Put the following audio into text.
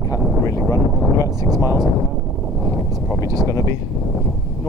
Can't really run more than about 6 miles at the moment. It's probably just going to be.